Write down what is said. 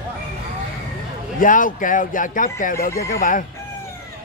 Giao kèo và cáp kèo được nha các bạn.